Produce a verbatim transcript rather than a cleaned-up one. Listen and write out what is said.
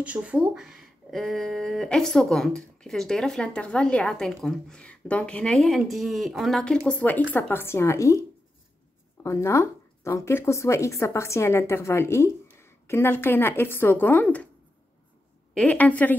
تشوفوا f seconde كيفاش دايرة في l'intervalle اللي عاطينكم. Donc هنايا عندي on a quel que soit x appartient à I, on a donc quel que soit x appartient à l'intervalle I, كنا لقينا f seconde est inférieur.